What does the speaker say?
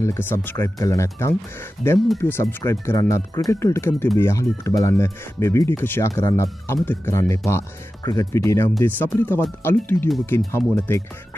එක subscribe කරලා නැත්නම් දැන්ම අපිව subscribe කරන්නත්, ක්‍රිකට් වලට කැමති ඔබේ යාළුවෙකුට බලන්න මේ වීඩියෝ එක share කරන්නත් අමතක කරන්න එපා. ක්‍රිකට් පිටියේ නැවුම් දෙස් සපිරි තවත් අලුත් වීඩියෝවකින් හමු වන තෙක්.